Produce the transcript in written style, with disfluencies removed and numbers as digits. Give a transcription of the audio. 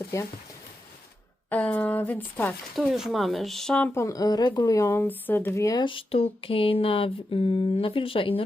Więc tak, tu już mamy szampon regulujący, dwie sztuki, nawilża i.